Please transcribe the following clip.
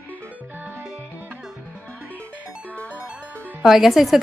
Oh, I guess I took